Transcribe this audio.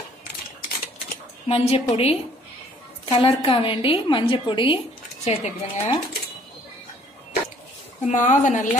மஞ்சப்பொடி, கலருக்காக வேண்டி மஞ்சப்பொடி சேர்த்துக்கிடுங்க. மாவை நல்லா